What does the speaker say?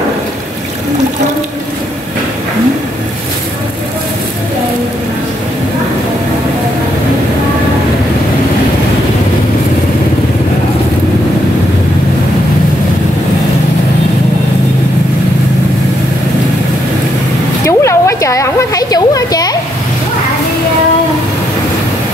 Chú lâu quá trời không có thấy chú hả chế?